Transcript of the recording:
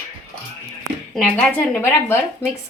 અને આ ગાજરને બરાબર મિક્સ.